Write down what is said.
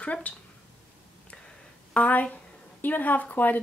Crypt. I even have quite a